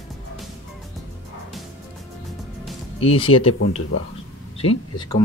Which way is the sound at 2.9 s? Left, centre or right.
Left.